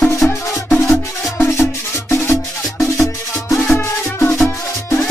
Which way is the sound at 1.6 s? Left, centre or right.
Left.